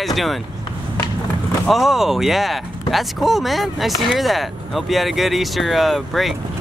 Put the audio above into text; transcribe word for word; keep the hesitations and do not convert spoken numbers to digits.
Guys doing? Oh, yeah. That's cool, man. Nice to hear that. Hope you had a good Easter uh, break.